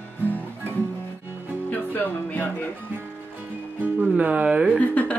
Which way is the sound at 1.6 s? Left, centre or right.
Left.